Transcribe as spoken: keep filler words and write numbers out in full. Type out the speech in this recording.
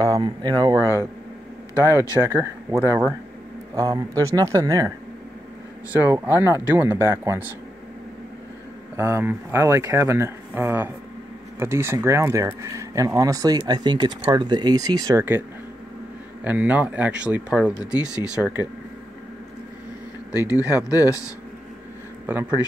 Um, you know, or a diode checker, whatever. Um, there's nothing there. So I'm not doing the back ones. Um, I like having uh, a decent ground there. And honestly, I think it's part of the A C circuit and not actually part of the D C circuit. They do have this, but I'm pretty